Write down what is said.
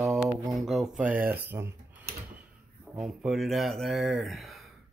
All gonna go fast. I'm gonna put it out there.